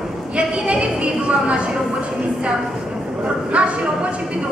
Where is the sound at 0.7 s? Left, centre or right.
Right.